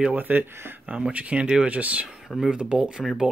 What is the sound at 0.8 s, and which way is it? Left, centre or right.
Speech, right.